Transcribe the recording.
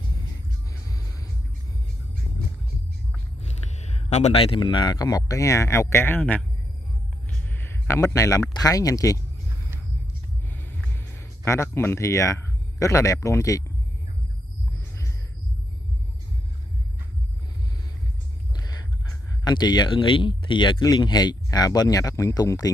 Ở bên đây thì mình có một cái ao cá nữa nè. Mít này là mít Thái nha anh chị. Đất mình thì rất là đẹp luôn anh chị. Anh chị ưng ý thì cứ liên hệ bên nhà đất Nguyễn Tùng Tiền.